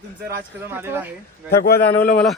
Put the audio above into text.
तुमचा राज कदम आलेला आहे. थकवा जाणवलं मला.